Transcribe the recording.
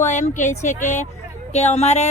એમ કહે છે કે અમારે.